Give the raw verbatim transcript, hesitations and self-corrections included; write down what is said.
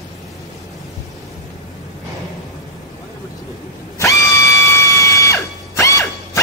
(no speech)